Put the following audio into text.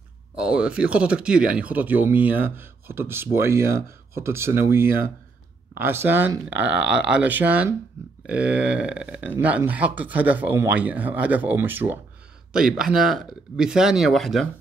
أو في خطط كتير، يعني خطط يومية، خطط أسبوعية، خطط سنوية، علشان نحقق هدف أو معين، هدف أو مشروع. طيب إحنا بثانية واحدة.